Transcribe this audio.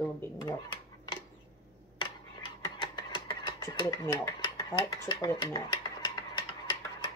Tubig, milk. Chocolate milk. Hot chocolate milk.